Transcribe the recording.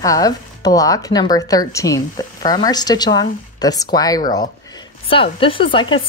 Of block number 13 from our stitch along, the Squirrel. So this is like a